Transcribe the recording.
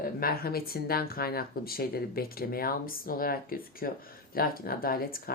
Merhametinden kaynaklı bir şeyleri beklemeye almışsın olarak gözüküyor. Lakin adalet